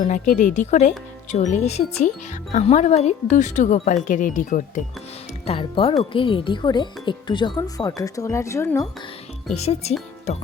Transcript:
ওনাকে রেডি করে চলে এসেছি আমার বাড়ির দুষ্টু গোপালকে রেডি করতে। তারপর ওকে রেডি করে একটু যখন ফটো তোলার জন্য এসেছি, তখন।